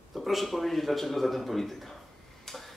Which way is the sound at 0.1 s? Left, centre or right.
Centre.